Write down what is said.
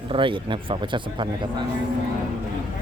ร้อยเอ็ดนะครับฝากประชาสัมพันธ์นะครับ